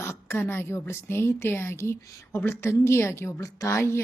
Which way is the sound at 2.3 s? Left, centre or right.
Left.